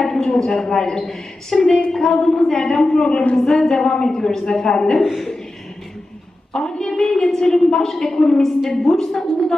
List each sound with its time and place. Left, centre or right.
0.0 s a woman's voice: centre
6.5 s a woman's voice: centre